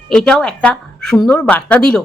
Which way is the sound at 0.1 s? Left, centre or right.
Centre.